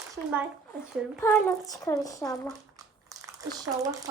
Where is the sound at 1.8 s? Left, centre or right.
Centre.